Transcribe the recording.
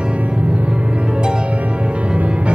(no speech)